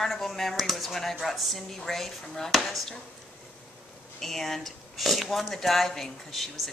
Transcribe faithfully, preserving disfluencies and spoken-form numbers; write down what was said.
Carnival memory was when I brought Cindy Ray from Rochester, and she won the diving because she was a